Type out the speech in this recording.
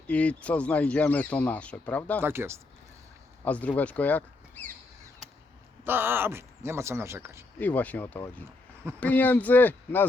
I co znajdziemy, to nasze, prawda? Tak jest. A zdróweczko jak? Dobrze, nie ma co narzekać. I właśnie o to chodzi. Pieniędzy na